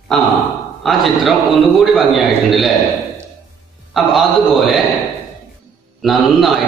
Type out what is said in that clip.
ആ ചിത്രം ഒന്നുകൂടി ഭംഗിയായിട്ടുണ്ട് അല്ലേ? അപ്പൊ അതുപോലെ നന്നായി.